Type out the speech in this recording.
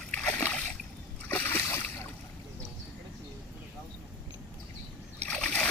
तिकडेच आहे, पुढे जाऊच नको.